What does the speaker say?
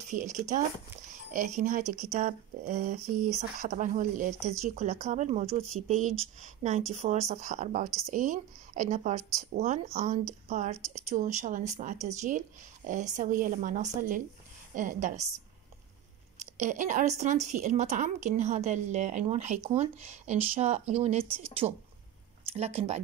في الكتاب، في نهاية الكتاب في صفحة، طبعا هو التسجيل كله كامل موجود في page 94، صفحة 94. عندنا part 1 and part 2. إن شاء الله نسمع التسجيل سوية لما نوصل للدرس. In a restaurant، في المطعم، قلنا هذا العنوان حيكون إنشاء unit 2، لكن بعد.